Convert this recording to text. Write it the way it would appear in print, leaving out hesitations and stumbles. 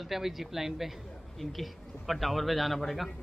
चलते हैं भाई जिप लाइन पे, इनकी ऊपर टावर पे जाना पड़ेगा।